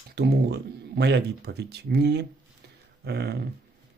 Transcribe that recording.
Тому моя відповідь: ні.